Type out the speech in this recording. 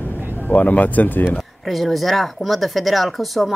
Waana mahadsantihiin. Ra-iisul wasaaraha xukuumadda federaalka Soomaaliya.